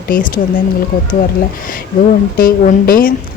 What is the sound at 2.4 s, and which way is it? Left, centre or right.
Speech, left.